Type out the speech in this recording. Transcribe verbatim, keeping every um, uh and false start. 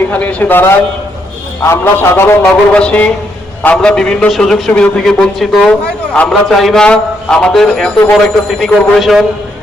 এখানে এসে দাঁড়ান। আমরা সাধারণ নগরবাসী, আমরা বিভিন্ন সুযোগ সুবিধা থেকে বঞ্চিত। আমরা চাই না আমাদের এত বড় একটা সিটি কর্পোরেশন।